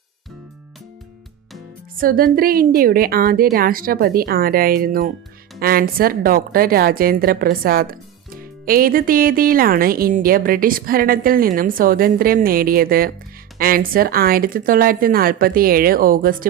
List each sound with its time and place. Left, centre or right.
2.0 s a woman's voice: right